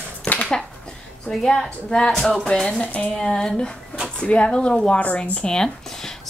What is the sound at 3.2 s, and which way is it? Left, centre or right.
Speech, centre.